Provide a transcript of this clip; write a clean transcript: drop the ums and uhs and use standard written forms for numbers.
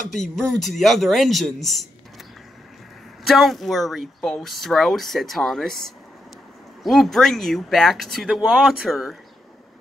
Be rude to the other engines. Don't worry, Bulstrode, said Thomas. We'll bring you back to the water.